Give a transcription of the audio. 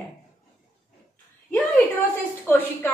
यह हेटेरोसिस्ट कोशिका।